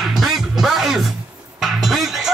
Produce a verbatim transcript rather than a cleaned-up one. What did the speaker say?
Big batties. Big.